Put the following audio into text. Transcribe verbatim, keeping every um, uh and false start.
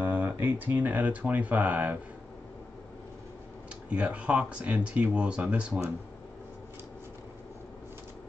Uh, eighteen out of twenty-five. You got Hawks and T-Wolves on this one.